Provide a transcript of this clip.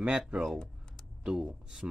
Metro to.